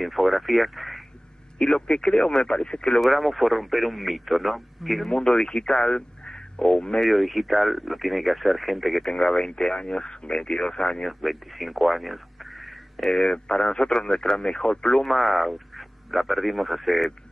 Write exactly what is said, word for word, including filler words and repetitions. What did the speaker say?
Infografías. Y lo que creo, me parece que logramos fue romper un mito, ¿no? Que el mundo digital o un medio digital lo tiene que hacer gente que tenga veinte años, veintidós años, veinticinco años. Eh, para nosotros nuestra mejor pluma la perdimos hace